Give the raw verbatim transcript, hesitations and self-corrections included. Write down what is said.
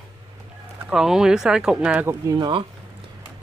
Còn không hiểu sao cái cục này là cục gì nữa.